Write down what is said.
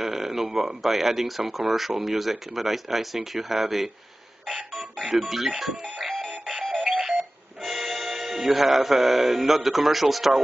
by adding some commercial music, but I think you have the beep. You have not the commercial Star